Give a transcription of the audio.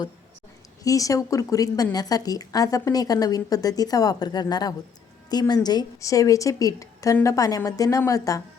ही शेव कुरकुरीत बनण्यासाठी आज आपण एका नवीन पद्धतीचा वापर करणार आहोत. ती म्हणजे शेवेचे पीठ थंड पाण्यामध्ये न मळता.